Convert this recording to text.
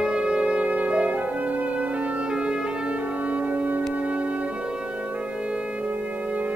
(no speech)